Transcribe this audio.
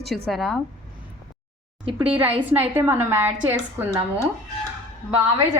చూసారా? ఇప్పుడు ఈ రైస్ని అయితే మనం యాడ్ చేసుకుందాము. బావే.